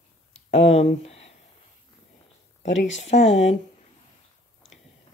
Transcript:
But he's fine.